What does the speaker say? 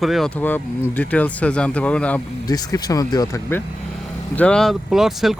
করে অথবা ডিটেলস জানতে পারবেন, ডিসক্রিপশানে দেওয়া থাকবে। যারা প্লট সেল।